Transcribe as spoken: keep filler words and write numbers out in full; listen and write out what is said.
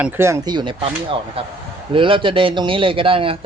มันเครื่องที่อยู่ในปั๊มนี้ออกนะครับ หรือเราจะเดนตรงนี้เลยก็ได้นะ